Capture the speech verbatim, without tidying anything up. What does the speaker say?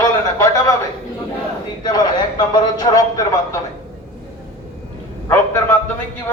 বলে না, কয়টা ভাবে? তিনটা ভাবে। এক নম্বর হচ্ছে রক্তের মাধ্যমে। রক্তের মাধ্যমে কি?